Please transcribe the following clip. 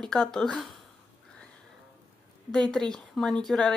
Aplicată. Day 3, manicurare.